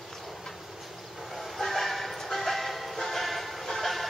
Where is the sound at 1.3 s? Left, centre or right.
Centre.